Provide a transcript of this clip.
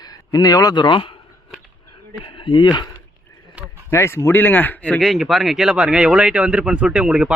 இன்னும் எவ்வளோ தூரம்? ஐயோ கைஸ் முடியலங்க. இருக்கு இங்கே பாருங்கள், கீழே பாருங்கள், எவ்வளோ ஹைட்டு வந்திருப்பேன்னு சொல்லிட்டு உங்களுக்கு.